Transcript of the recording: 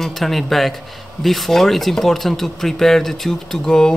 Turn it back. Before, it's important to prepare the tube to go.